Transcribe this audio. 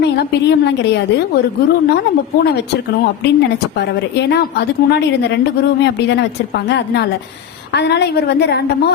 பூனையெல்லாம் பிரியம்லாம் கிடையாது. ஒரு குருன்னா நம்ம பூனை வச்சிருக்கணும் அப்படின்னு நினைச்சுப்பார் அவர். ஏன்னா அதுக்கு முன்னாடி இருந்த ரெண்டு குருவுமே அப்படி தானே வச்சிருப்பாங்க. அதனால இவர் வந்து ரேண்டமா